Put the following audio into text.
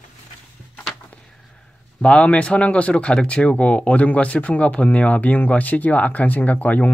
마음에 선한 것으로 가득 채우고 어둠과 슬픔과 번뇌와 미움과 시기와 악한 생각과